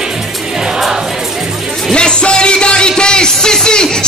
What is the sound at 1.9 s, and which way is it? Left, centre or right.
Music, left.